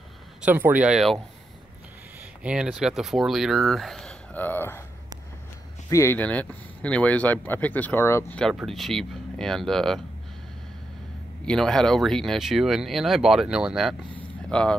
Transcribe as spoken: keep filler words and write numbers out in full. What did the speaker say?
seven forty I L, and it's got the four liter uh, V eight in it. Anyways, I, I picked this car up, got it pretty cheap, and uh, you know, it had an overheating issue, and, and I bought it knowing that. Uh,